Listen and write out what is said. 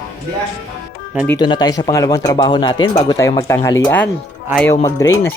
Nandito na tayo sa pangalawang trabaho natin bago tayo magtanghalian. Ayaw mag-drain na.